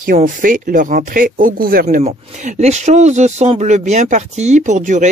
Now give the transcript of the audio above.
Qui ont fait leur entrée au gouvernement. Les choses semblent bien parties pour durer.